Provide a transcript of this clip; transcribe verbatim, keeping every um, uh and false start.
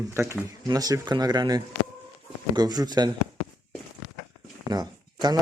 Taki na szybko nagrany. Go wrzucę na kanał.